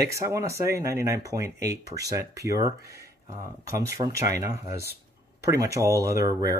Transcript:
I want to say 99.8% pure. Comes from China, as pretty much all other rare